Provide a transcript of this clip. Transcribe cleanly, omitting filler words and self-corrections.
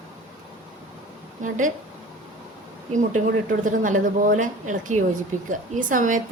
എന്നിട്ട് ഈ മുട്ടയും കൂടി ഇട്ട് കൊടുത്തിട്ട് നല്ലതുപോലെ ഇളക്കി യോജിപ്പിക്കുക. ഈ സമയത്ത്.